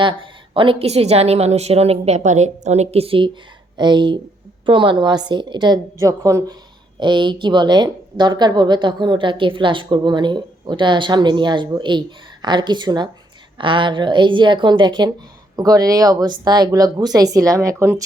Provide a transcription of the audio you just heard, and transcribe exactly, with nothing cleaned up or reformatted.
অনেক কিছুই জানি মানুষের অনেক ব্যাপারে, অনেক কিছুই এই প্রমাণও আছে। এটা যখন এই কি বলে দরকার পড়বে তখন ওটাকে ফ্লাশ করব, মানে ওটা সামনে নিয়ে আসবো, এই আর কিছু না। আর এই যে এখন দেখেন ঘরের এই অবস্থা, এগুলো গুছাইছিলাম এখন।